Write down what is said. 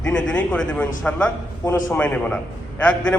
দিনে দিনেই করে দেবো ইনশাল্লাহ, কোনো সময় নেব না। একদিনে।